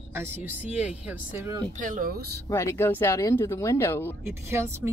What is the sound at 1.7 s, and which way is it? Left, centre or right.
Speech, right.